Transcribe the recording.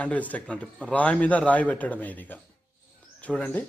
Sandwich technology, రాయి మీద రాయి పెట్టడమే ఇదిగా. చూడండి.